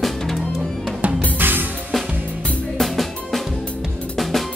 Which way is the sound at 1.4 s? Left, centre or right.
Right.